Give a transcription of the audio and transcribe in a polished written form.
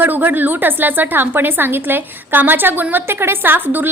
उघड लूट असल्याचं ठामपणे सांगितलंय. कामाच्या गुणवत्तेकडे साफ दुर्लक्ष.